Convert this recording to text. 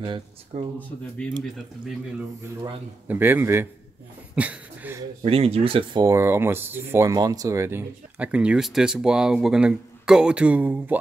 Let's go. Also the BMW, that the BMW will run. The BMW? Yeah. We didn't even use it for almost 4 months already. I can use this while we're gonna go to